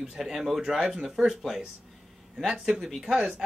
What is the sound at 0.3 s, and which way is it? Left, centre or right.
Speech, centre.